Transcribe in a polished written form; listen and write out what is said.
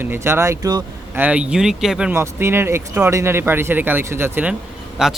যারা একটু ইউনিক টাইপের মসলিনের extra ordinary party sari collection চাচ্ছিলেন, আজকে।